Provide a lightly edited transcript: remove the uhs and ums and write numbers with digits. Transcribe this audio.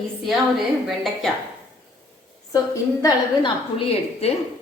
ஈஸியாக ஒரு வெண்டைக்காய். ஸோ இந்த அளவு நான் புளி எடுத்து